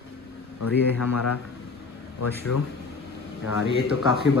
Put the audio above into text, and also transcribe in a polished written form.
और ये है हमारा वॉशरूम। यार ये तो काफ़ी।